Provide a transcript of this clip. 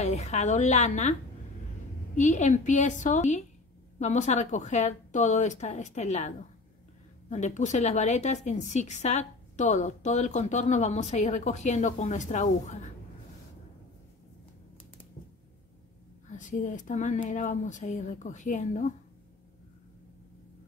He dejado lana y empiezo y vamos a recoger todo este lado donde puse las varetas en zigzag, todo el contorno vamos a ir recogiendo con nuestra aguja. Así, de esta manera vamos a ir recogiendo.